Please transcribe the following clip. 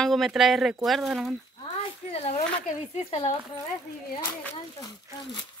Algo me trae recuerdos, hermano. Ay, sí, de la broma que me hiciste la otra vez y mira bien altos están.